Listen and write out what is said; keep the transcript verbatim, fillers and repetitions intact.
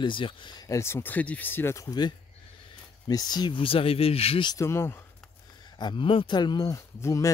Plaisir. Elles sont très difficiles à trouver, mais si vous arrivez justement à mentalement vous mettre